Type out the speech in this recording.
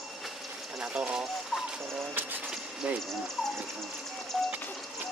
Đây.